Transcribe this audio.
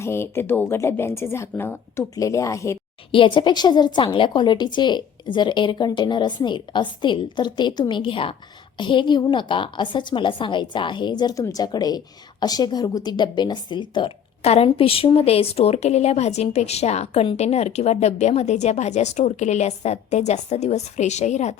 आहे ते दोघं डब्यांचे झाकणं तुटलेले आहेत. याच्यापेक्षा जर चांगल्या क्वालिटीचे जर एअर कंटेनर असतील तर ते तुम्ही घ्या, हे घेऊ नका असंच मला सांगायचं आहे, जर तुमच्याकडे असे घरगुती डब्बे नसतील तर. कारण पिशवीमध्ये स्टोअर केलेल्या भाजींपेक्षा कंटेनर किंवा डब्यामध्ये ज्या भाज्या स्टोअर केलेल्या असतात त्या जास्त दिवस फ्रेशही राहतात.